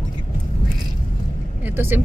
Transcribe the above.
Ito si.